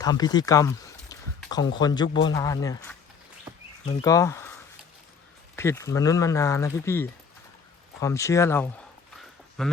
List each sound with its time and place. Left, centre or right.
0.0 s speech: centre
4.0 s speech: centre
5.5 s speech: centre
9.1 s a sound: centre